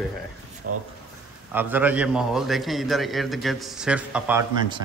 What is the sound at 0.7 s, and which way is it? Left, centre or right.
Speech, right.